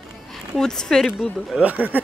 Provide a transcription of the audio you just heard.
Луцифер и Буда.